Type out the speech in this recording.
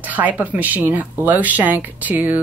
Type of machine, low shank to